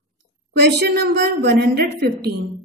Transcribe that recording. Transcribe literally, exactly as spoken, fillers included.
Question number one hundred fifteen.